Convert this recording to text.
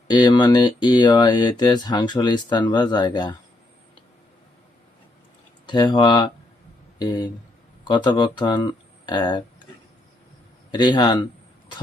এ মানে ই অ এতে ঝাংসল স্থান বা জায়গা। থেহোয়া এ কথোপকথন ১। রিহান।